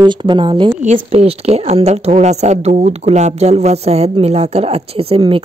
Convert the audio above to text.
Paste बना लें। इस पेस्ट के अंदर थोड़ा सा दूध, गुलाब जल व शहद मिलाकर अच्छे से मिक्स।